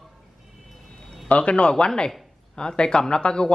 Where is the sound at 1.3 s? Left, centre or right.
Left.